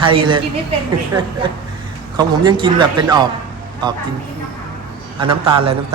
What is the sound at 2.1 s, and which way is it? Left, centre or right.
A man's voice, centre.